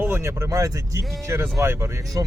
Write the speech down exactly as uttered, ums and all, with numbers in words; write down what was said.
Замовлення приймається тільки через Viber. Якщо